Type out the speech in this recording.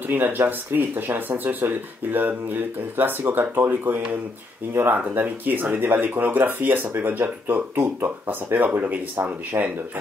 Dottrina già scritta, cioè nel senso il classico cattolico ignorante andava in chiesa, vedeva l'iconografia, sapeva già tutto, ma sapeva quello che gli stavano dicendo. Cioè.